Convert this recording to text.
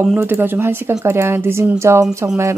업로드가 좀 1시간가량 늦은 점 정말.